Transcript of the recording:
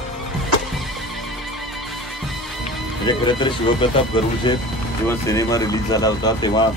म्हणजे खरं तर शिवप्रताप गरुडझेप जेव्हा सिनेमा रिलीज झाला होता तेव्हा.